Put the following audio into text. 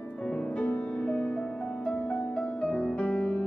(no speech)